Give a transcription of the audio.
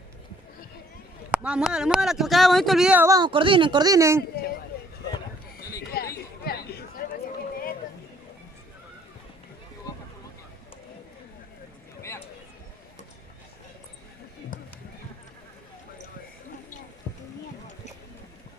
Vamos, muévala, muévala, que queda bonito el video. Vamos, coordinen, coordinen.